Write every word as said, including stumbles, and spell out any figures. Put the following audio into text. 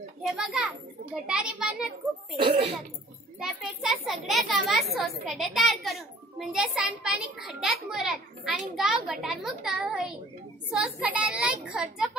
हे बघा, गटारी बांधण्यात खूप पैसा जातो. त्यापेक्षा सगळ्या गावात शोषखड्डे तयार करू, म्हणजे सांडपाणी खड्ड्यात मुरत आणि गाव गटारमुक्त होईल. शोषखड्ड्याला खर्च.